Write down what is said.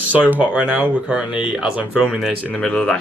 So hot right now. We're currently, as I'm filming this, in the middle of that